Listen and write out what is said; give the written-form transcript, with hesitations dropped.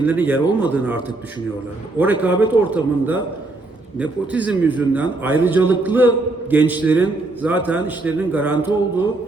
Yer olmadığını artık düşünüyorlar. O rekabet ortamında nepotizm yüzünden ayrıcalıklı gençlerin zaten işlerinin garanti olduğu.